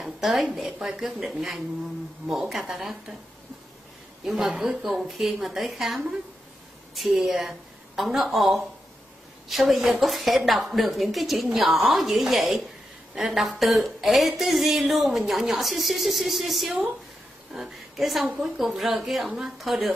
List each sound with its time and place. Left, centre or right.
0.0 s a sound: centre
0.6 s speech: centre
4.2 s a woman's voice: centre